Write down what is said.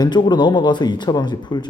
왼쪽으로 넘어가서 2차 방식 풀죠.